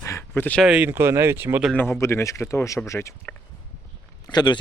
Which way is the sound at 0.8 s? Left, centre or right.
Right.